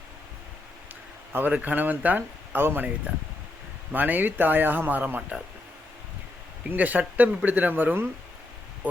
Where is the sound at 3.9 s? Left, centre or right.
Right.